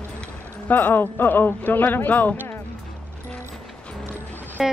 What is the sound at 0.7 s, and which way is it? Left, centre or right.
A man's voice, left.